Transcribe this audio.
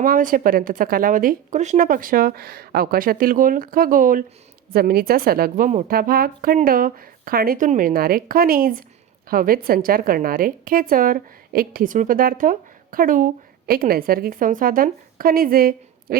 अमावस्येपर्यंतचा कालावधी कृष्ण पक्ष. अवकाशातील गोल खगोल. जमिनीचा सलग व मोठा भाग खंड. खाणीतून मिळणारे खनिज. हवेत संचार करणारे खेचर. एक ठिसूळ पदार्थ खडू. एक नैसर्गिक संसाधन खनिजे.